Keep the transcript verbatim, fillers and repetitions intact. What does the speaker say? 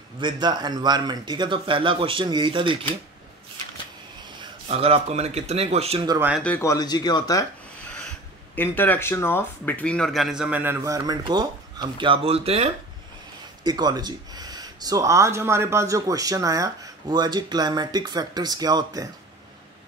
With the environment. ठीक है, तो पहला क्वेश्चन यही था। देखिए, अगर आपको मैंने कितने क्वेश्चन करवाए हैं तो इकोलॉजी क्या होता है? Interaction of between organism and environment को हम क्या बोलते हैं? इकोलॉजी। सो, आज हमारे पास जो क्वेश्चन आया वो है जी क्लाइमेटिक फैक्टर्स क्या होते हैं।